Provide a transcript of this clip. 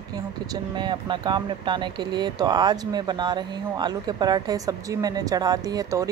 हूँ किचन में अपना काम निपटाने के लिए। तो आज मैं बना रही हूँ आलू के पराठे। सब्जी मैंने चढ़ा दी है तोरी।